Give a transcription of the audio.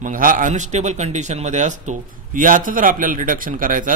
मग हा अनस्टेबल कंडिशनमध्ये असतो. याचं जर आपल्याला रिडक्शन करायचं.